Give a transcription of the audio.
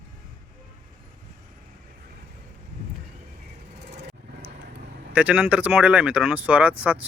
त्याच्यानंतरचं मॉडेल आहे मित्रांनो स्वराज.